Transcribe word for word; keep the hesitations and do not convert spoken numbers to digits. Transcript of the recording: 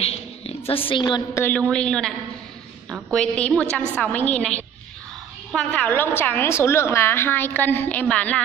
Rất xinh luôn, tươi lung linh luôn ạ. Đó, quế tím một trăm sáu mươi nghìn này. Hoàng thảo lông trắng số lượng là hai cân, em bán là.